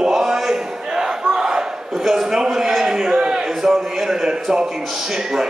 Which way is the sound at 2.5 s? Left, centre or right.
Centre.